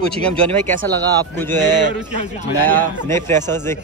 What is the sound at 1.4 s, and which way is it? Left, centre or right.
Speech, centre.